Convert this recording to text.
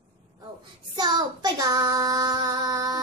Oh, so bye guys.